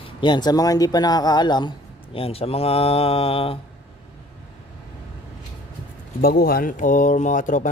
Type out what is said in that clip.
Yan, sa mga hindi pa nakakaalam, yan, sa mga baguhan or mga tropa.